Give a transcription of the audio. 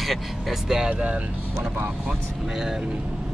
That's one of our courts.